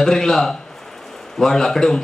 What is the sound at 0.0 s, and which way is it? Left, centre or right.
A man's voice, centre.